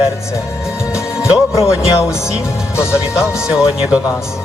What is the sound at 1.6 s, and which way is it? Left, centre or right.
Speech, left.